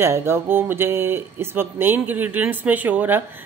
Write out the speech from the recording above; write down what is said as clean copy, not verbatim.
जाएगा, वो मुझे इस वक्त नहीं इंग्रेडिएंट्स में शो हो रहा।